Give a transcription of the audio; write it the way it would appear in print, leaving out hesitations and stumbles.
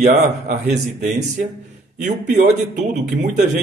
A residência. E o pior de tudo, que muita gente